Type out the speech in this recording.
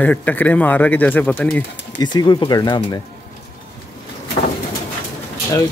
टकरे मार रहा है कि जैसे पता नहीं इसी को ही पकड़ना है हमने।